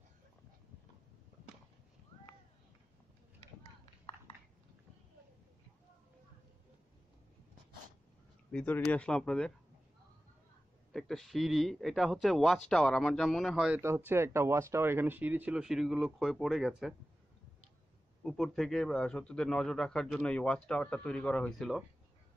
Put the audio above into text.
ভিতরে নিয়ে আসলাম আপনাদের। একটা সিঁড়ি, এটা হচ্ছে ওয়াচ টাওয়ার। আমার যা মনে হয় এটা হচ্ছে একটা ওয়াচ টাওয়ার। এখানে সিঁড়ি ছিল, সিঁড়িগুলো ক্ষয়ে পড়ে গেছে। উপর থেকে শত্রুদের নজর রাখার জন্য এই ওয়াচ টাওয়ারটা তৈরি করা হয়েছিল।